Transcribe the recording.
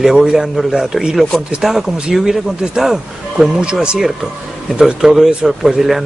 Le voy dando el dato. Y lo contestaba como si yo hubiera contestado, con mucho acierto. Entonces todo eso pues le han